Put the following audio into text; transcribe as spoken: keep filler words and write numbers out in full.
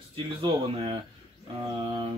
Стилизованная э,